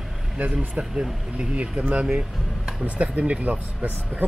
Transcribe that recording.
لازم نستخدم اللي هي الكمامة ونستخدم ال gloves، بس بحكم.